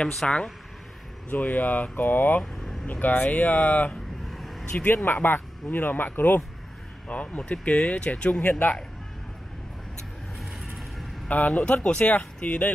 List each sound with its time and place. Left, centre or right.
0.2 s speech: centre
1.3 s speech: left
2.5 s vehicle: centre
2.9 s speech: left
4.3 s vehicle: centre
4.8 s speech: left
7.1 s speech: left
11.2 s speech: left